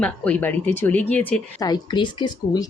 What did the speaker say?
ওই বাড়িতে চলে গিয়েছে, তাই ক্রিসকে স্কুল।